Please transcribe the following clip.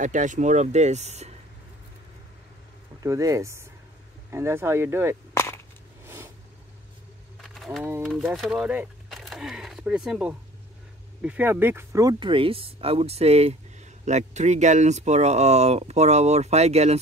Attach more of this to this, and that's how you do it. And that's about it. It's pretty simple. If you have big fruit trees, I would say like 3 gallons per hour, 5 gallons.